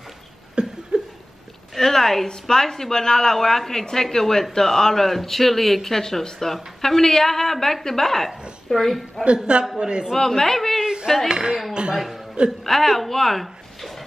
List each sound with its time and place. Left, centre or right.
0.6 s a sound: right
1.8 s a woman's voice: centre
9.2 s speech: centre
9.8 s a man's voice: right
10.1 s speech: centre
10.8 s a sound: right
11.2 s speech: centre
12.6 s a woman's voice: centre